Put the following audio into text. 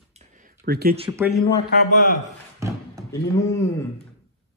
Porque, tipo, ele não acaba... Ele não...